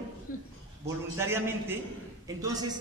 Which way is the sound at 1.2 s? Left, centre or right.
Centre.